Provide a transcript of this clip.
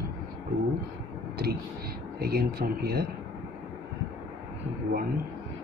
2, 3. Again from here 1,